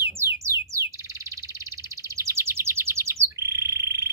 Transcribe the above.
(no speech)